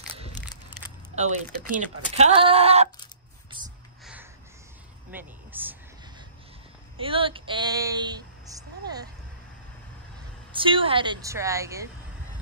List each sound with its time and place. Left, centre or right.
1.1 s speech: right
4.0 s a sound: centre
7.0 s speech: centre
10.5 s a woman's voice: centre